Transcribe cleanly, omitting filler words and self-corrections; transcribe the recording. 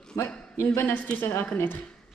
Ouais, une bonne astuce à connaître.